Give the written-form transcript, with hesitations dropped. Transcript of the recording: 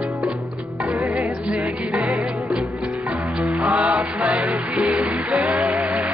Te seguiré hasta el fin.